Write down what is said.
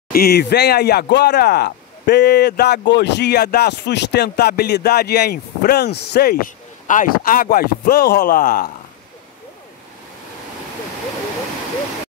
E vem aí agora, Pedagogia da Sustentabilidade em francês. As águas vão rolar.